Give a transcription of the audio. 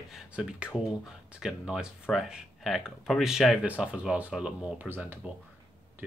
So it'd be cool to get a nice fresh haircut. Probably shave this off as well so I look more presentable.